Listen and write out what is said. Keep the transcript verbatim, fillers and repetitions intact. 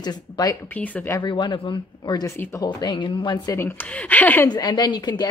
Just bite a piece of every one of them, or just eat the whole thing in one sitting. and, and then you can get